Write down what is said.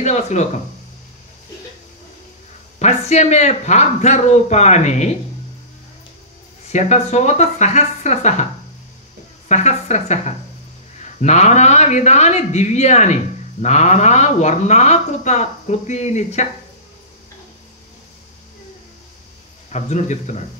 5వ శ్లోకం. పశ్యమే పార్థరూపాని శతశోత సహస్రశః సహస్రశః నానా విధాని దివ్యాని నానా వర్ణాకృత కృతీని చ. అర్జునుడు చెప్తున్నాడు.